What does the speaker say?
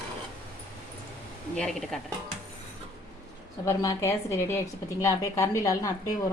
இறக்கிட்டு காட்டுறேன். ஸோ பாருமா, கேசரி ரெடி ஆகிடுச்சு பார்த்தீங்களா? அப்படியே கரண்டிலாலும் அப்படியே வரும்.